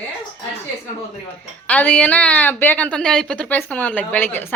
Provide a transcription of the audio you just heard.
ಅರ್ಶಿ ಇಸ್ಕೊಂಡು ಹೋದ್ರಿ ಇವತ್ತು. ಅದು ಏನ ಬೇಕಂತಂದು ಹೇಳಿ 20 ರೂಪಾಯಿ ಇಸ್ಕೊಂಬಂದ್ಲಕ್ ಬೆಳಿಗ್ಗೆ.